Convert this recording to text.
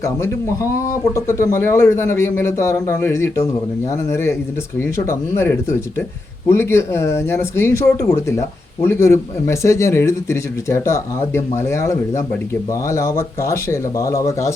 Comment മഹാപൊട്ടത്തെറ്റ, Malayalam എഴുതാൻ അറിയാൻ മേലാത്ത ആരാണ്ടാണല്ലോ എഴുതിയിട്ടെന്ന് പറഞ്ഞു. ഞാൻ നേരെ ഇതിന്റെ സ്ക്രീൻഷോട്ട് അന്നേരം എടുത്ത് വെച്ചിട്ട് പുള്ളിക്ക് ഞാൻ സ്ക്രീൻഷോട്ട് കൊടുത്തില്ല, പുള്ളിക്കൊരു മെസ്സേജ് ഞാൻ എഴുതി തിരിച്ചിട്ടു, ചേട്ടാ ആദ്യം മലയാളം എഴുതാൻ പഠിക്കുക, ബാലാവകാശയല്ല ബാലാവകാശം.